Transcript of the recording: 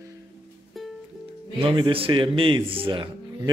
O nome desse aí é mesa.